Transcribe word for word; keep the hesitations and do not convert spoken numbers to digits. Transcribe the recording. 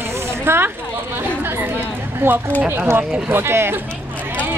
ฮะ หัวกู หัวกู หัวแก